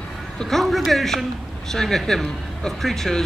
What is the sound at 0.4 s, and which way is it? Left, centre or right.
A man's voice, centre.